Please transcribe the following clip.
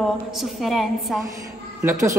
Sofferenza. La tua